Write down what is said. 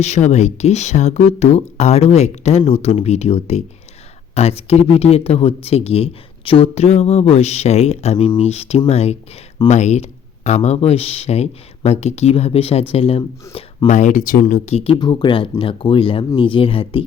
সবাইকে স্বাগত আরও একটা নতুন ভিডিওতে। আজকের ভিডিওটা হচ্ছে গিয়ে চৈত্র অমাবস্যায় আমি মিষ্টি মায়ের অমাবস্যায় মাকে কিভাবে সাজালাম, মায়ের জন্য কী কী ভোগ রান্না করলাম নিজের হাতে।